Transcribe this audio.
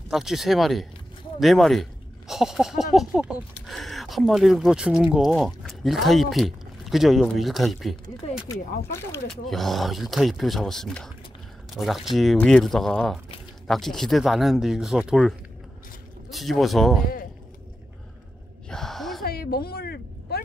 낙지 3마리, 4마리. 한 마리 그거 죽은 거 1타 2피. 그죠? 여보, 1타 2피. 1타 2피. 아우, 깜짝 놀랐어. 야, 1타 2피로 잡았습니다. 낙지 의외로다가 낙지 기대도 안 했는데 여기서 돌 뒤집어서. 야. 돌 사이에 먹물.